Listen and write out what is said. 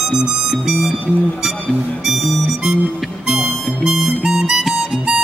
(no speech)